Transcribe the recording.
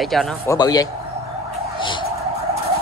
Để cho nó, ủa bự vậy.